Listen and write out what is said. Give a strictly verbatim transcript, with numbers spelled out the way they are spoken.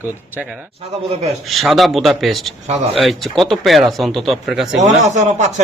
সাদা বোধ পেস্ট। সাদা বোদা পেস্ট। সাদা। কত পেয়ার আছে অন্তত আপনার কাছে এগুলা? আছে পাঁচ।